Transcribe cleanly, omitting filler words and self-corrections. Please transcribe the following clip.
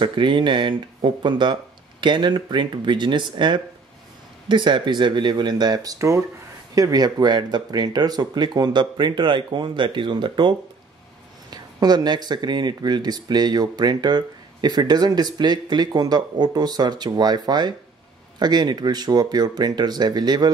Screen and open the Canon Print Business app. This app is available in the App Store. Here we have to add the printer, so click on the printer icon that is on the top. On the next screen it will display your printer. If it doesn't display, click on the auto search Wi-Fi. Again it will show up your printers available.